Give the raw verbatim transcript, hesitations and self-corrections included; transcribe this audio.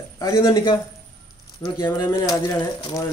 ആദ്യം ഒന്ന് എണ്ണിക്കാം. നമ്മൾ ക്യാമറാമാൻ ആദ്യമാണ്. അപ്പോൾ.